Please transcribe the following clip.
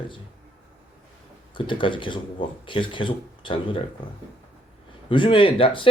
그때까지 계속 계속 계속 잔소리 할 거야. 요즘에 나.